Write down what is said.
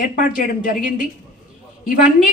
ఏర్పాటు చేయడం జరిగింది. ఇవన్నీ.